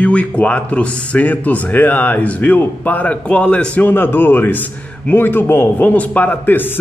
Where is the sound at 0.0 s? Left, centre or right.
Left.